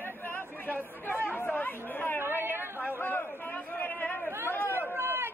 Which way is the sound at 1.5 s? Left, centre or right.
Left.